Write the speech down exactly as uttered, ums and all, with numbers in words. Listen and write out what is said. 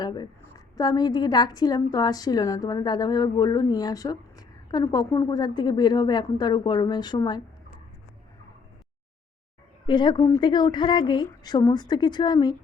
তো আমি এইদিকে ডাকছিলাম, তো আসছিল না। তোমাদের দাদাভাই আবার বললো নিয়ে আসো, কারণ কখন কোথার থেকে বের হবে, এখন তো আরও গরমের সময়। এরা ঘুম থেকে ওঠার আগেই সমস্ত কিছু আমি।